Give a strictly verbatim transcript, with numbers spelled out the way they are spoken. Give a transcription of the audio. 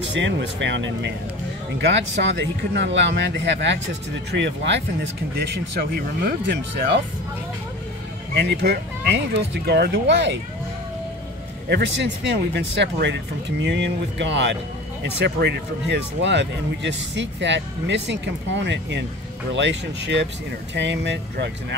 Sin was found in man. And God saw that he could not allow man to have access to the tree of life in this condition, so he removed himself and he put angels to guard the way. Ever since then, we've been separated from communion with God and separated from his love, and we just seek that missing component in relationships, entertainment, drugs and